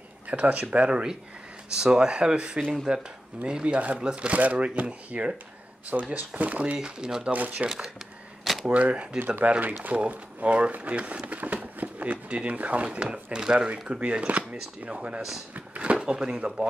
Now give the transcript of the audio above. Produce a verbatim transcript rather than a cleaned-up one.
Attach a battery. So I have a feeling that maybe I have left the battery in here. So I'll just quickly, you know, double check where did the battery go, or if it didn't come with any battery. It could be I just missed, you know, when I was opening the box.